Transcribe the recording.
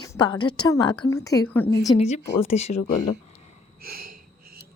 পাউডারটা মাখানোতেই ও নিজে নিজে বলতে শুরু করলো।